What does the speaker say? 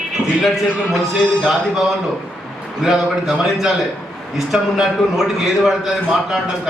జిల్లెడు చెట్లు మొలిసేది గాంధీ భవన్లో. మీరు అదొకటి గమనించాలి. ఇష్టం ఉన్నట్టు నోటికి ఏది పడుతుంది మాట్లాడడం.